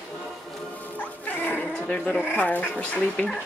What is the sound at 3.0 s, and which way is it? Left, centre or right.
Speech, centre.